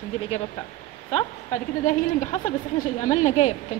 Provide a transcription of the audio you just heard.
دي الإجابة بتاعته، صح؟ بعد كده ده healing حصل، بس إحنا عملنا gap كان.